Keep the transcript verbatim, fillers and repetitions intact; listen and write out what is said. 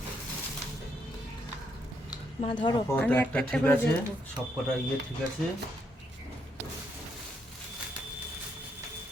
মা ধরো, আমি একটা একটা করে ঠিক আছে, দেখবো। সব কটা ইয়ে ঠিক আছে।